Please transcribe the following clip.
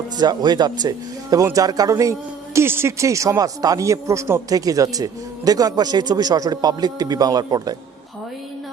হয়ে যাচ্ছে এবং যার কারণেই কি শিখছে এই সমাজ তা নিয়ে প্রশ্ন থেকে যাচ্ছে। দেখুন একবার সেই ছবি সরাসরি পাবলিক টিভি বাংলার পর্দায়।